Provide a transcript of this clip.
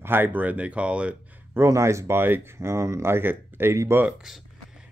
Hybrid, they call it. Real nice bike, like at 80 bucks.